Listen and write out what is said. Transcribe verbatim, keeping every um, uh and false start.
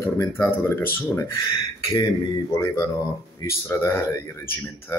Tormentato dalle persone che mi volevano istradare i reggimentari.